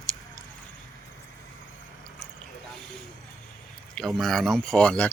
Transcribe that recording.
เรามาน้องพรและ